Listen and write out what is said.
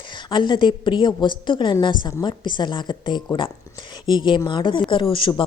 ಅಲ್ಲದೆ ಪ್ರಿಯ ವಸ್ತುಗಳನ್ನು ಸಮರ್ಪಿಸಲಾಗುತ್ತೆ ಕೂಡ. ಹೀಗೆ ಮಾಡೋದಕ್ಕರೂ ಶುಭ.